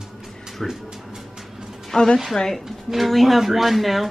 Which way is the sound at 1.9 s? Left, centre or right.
Centre.